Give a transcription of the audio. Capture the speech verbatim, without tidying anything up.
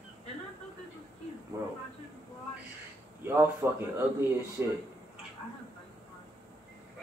And I thought this was cute. Bro. Y'all fucking ugly as shit.